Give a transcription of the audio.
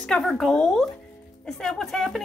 Discover gold? Is that what's happening?